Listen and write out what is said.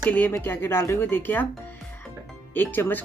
के लिए मैं क्या क्या डाल रही हूँ देखिए आप। 1 चम्मच।